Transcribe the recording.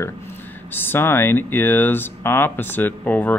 Sine is opposite over